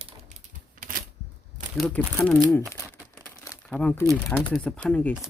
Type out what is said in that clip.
이렇게 파는 가방끈이 다이소에서 파는 게 있어요.